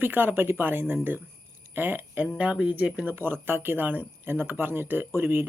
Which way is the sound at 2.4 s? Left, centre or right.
Right.